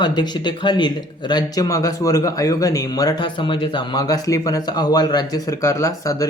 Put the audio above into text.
अध्यक्षतेखालील राज्य मागासवर्ग आयोगाने मराठा समाजाचा मागासलेपणाचा अहवाल राज्य सरकारला सादर.